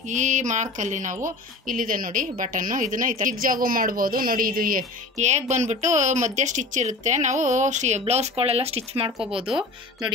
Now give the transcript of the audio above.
ಈ ಮಾರ್ಕಲ್ಲಿ ನಾವು ಇಲ್ಲಿದೆ ನೋಡಿ ಬಟನ್ನು, ಇದನ್ನು ಈ ಥರ ಜಿಗ್ಜಾಗು ಮಾಡ್ಬೋದು. ನೋಡಿ ಇದು ಹೇಗೆ ಬಂದ್ಬಿಟ್ಟು ಮಧ್ಯೆ ಸ್ಟಿಚ್ ಇರುತ್ತೆ, ನಾವು ಬ್ಲೌಸ್ಗಳೆಲ್ಲ ಸ್ಟಿಚ್ ಮಾಡ್ಕೋಬೋದು ನೋಡಿ.